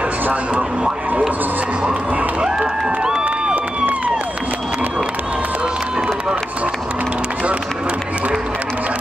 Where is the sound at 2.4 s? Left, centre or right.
Right.